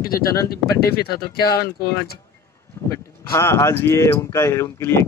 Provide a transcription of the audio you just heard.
जो जन्मदिन बर्थडे भी था, तो क्या उनको आज बर्थडे? हाँ, आज ये उनके लिए।